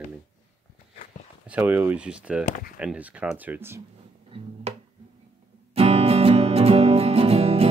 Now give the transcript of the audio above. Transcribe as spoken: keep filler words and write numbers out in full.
I mean, that's how he always used to end his concerts.